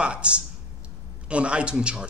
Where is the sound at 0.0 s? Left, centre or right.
Centre.